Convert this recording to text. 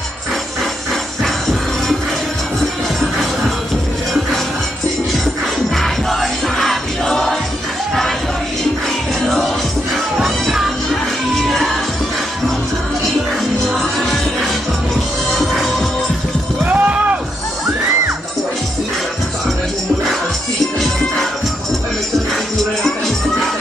Ako ay sinilang kung saan nagmumula ang sikat ng araw. Ako ay may sariling kulay at.